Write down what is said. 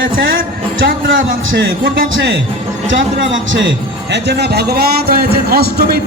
হয়েছে চন্দ্র বংশে। কোন বংশে? চন্দ্র বংশে। এর জন্য ভগবান হয়েছেন অষ্টমী।